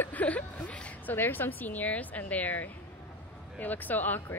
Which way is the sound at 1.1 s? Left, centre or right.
Left.